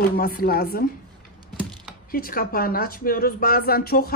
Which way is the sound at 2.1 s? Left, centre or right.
Left.